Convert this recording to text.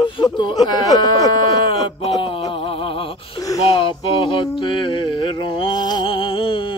तो ऐ बाबा बहुत रो।